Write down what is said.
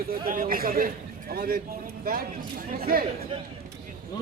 নিয়ম হিসাবে আমাদের ব্যাট।